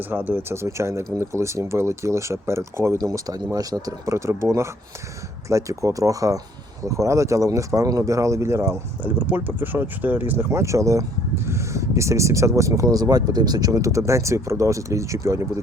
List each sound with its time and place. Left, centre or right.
0.1 s speech: right
3.0 s speech: right
9.1 s speech: right
10.5 s speech: right